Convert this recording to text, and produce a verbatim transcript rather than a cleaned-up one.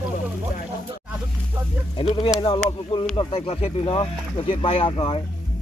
ไอ้ลูกนี่ไอ้น้องรถปุ่นรถไตกระเทียดด้วยเนาะกระเทียดใบอากอย.